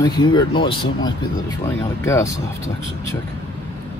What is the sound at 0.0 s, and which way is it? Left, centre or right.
Speech, centre.